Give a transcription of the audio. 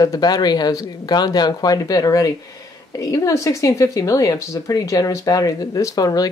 That the battery has gone down quite a bit already. Even though 1650 milliamps is a pretty generous battery, this phone really